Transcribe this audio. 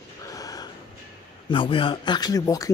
Now we are actually walking